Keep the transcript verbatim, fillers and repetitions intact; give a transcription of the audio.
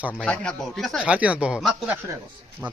ভাইয়া। সাড়ে তিন হাত বহর, ঠিক আছে? সাড়ে তিন হাত বহর। মাত্র একশো টাকা গজ। মাত্র।